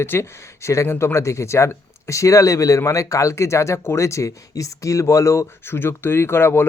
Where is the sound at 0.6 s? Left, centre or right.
Left.